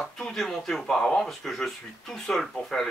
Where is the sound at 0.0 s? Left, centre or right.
Centre.